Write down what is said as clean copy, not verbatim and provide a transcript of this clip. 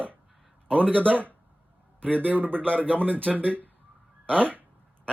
అవును కదా? ప్రియ దేవుని బిడ్డలారా గమనించండి.